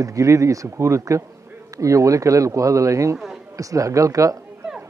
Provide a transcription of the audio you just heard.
Nabadgelyada iyo security iyo wali kale laku hadalahin isdhexgalka.